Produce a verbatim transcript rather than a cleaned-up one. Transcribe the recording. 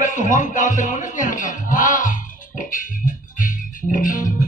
तो हम गाँव तक नहीं ध्यान। हाँ।